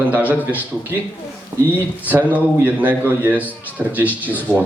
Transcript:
Kalendarze, dwie sztuki i ceną jednego jest 40 zł.